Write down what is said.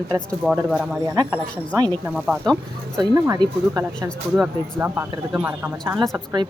Contrast border வர மாதிரியான collections தான் இன்றைக்கி நம்ம பார்த்தோம். ஸோ இந்த மாதிரி புது கலெக்ஷன்ஸ், புது அப்டேட்ஸ்லாம் பார்க்குறதுக்கு மறக்காம சேனலை சப்ஸ்கிரைப்.